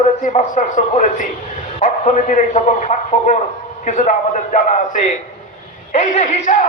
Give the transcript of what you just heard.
করেছি, মাস্টার্সও করেছি, অর্থনীতির এই সকল ফাঁক ফোকর কিছুটা আমাদের জানা আছে। এই যে হিসাব।